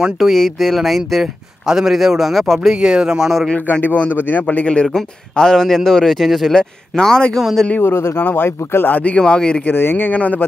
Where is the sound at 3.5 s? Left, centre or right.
Left.